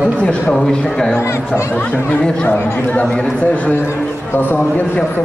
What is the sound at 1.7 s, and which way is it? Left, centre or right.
Speech, left.